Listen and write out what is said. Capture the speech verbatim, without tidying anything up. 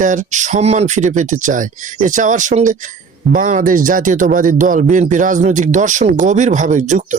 সম্মান ফিরে পেতে চায়। এ চাওয়ার সঙ্গে বাংলাদেশ জাতীয়তাবাদী দল বিএনপি রাজনৈতিক দর্শন গভীরভাবে যুক্ত।